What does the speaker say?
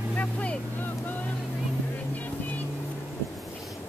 Real quick.